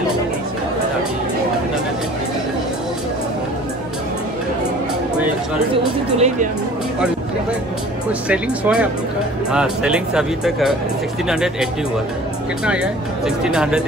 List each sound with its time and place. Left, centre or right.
6.1 s speech: right
8.3 s speech: centre
12.6 s speech: centre